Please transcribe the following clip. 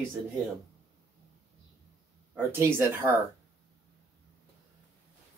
Teasing him. Or teasing her.